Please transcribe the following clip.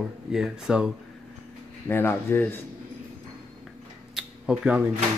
Yeah, so, man, I just hope y'all enjoy.